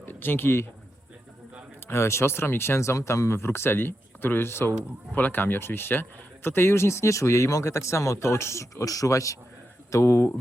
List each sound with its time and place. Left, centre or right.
0.0 s speech: left
1.9 s speech: left